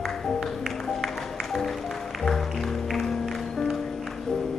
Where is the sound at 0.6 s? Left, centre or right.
Centre.